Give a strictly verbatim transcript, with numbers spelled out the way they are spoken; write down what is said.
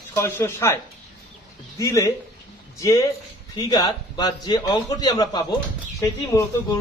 ছয়শো ষাট দিলে যে ফিগার বা যে অঙ্কটি আমরা পাবো সেটি মূলত গরু।